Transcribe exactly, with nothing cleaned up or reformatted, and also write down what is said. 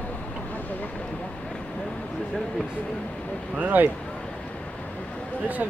Ponerlo ahí.